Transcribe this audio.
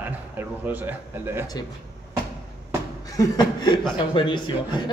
El ruso ese, el de... Sí. Está buenísimo.